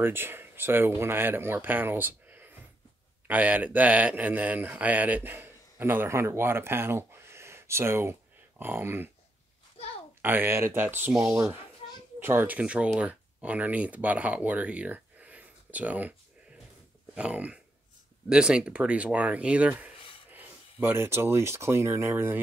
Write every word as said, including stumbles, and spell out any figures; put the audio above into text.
So when I added more panels, I added that, and then I added another hundred watt a panel. So um, I added that smaller charge controller underneath by the hot water heater. So um, this ain't the prettiest wiring either, but it's at least cleaner and everything.